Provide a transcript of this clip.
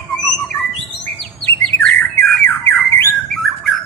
(no speech)